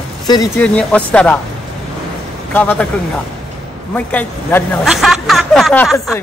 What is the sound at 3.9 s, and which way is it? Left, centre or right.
Speech, centre.